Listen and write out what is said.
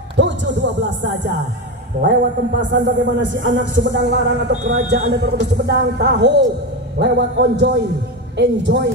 7-12 saja. Lewat tempasan bagaimana si anak Sumedang Larang atau kerajaan dari Kota Sumedang tahu lewat Onjoy enjoy.